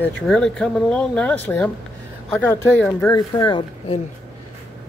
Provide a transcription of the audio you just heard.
It's really coming along nicely. I gotta tell you, I'm very proud, and